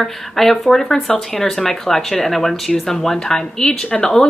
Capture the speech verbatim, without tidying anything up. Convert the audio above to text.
I have four different self-tanners in my collection and I wanted to use them one time each, and the only